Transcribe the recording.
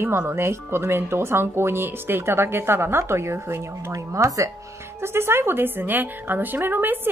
今のね、コメントを参考にしていただけたらなというふうに思います。そして最後ですね、締めのメッセ